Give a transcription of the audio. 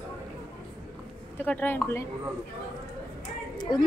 ತುಕ try ಅನ್ಕುಲೆ.